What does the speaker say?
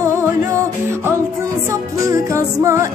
Lo, altın saplı kazma.